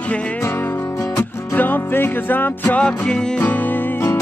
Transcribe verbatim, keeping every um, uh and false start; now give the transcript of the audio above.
Care. Don't think 'cause I'm talking.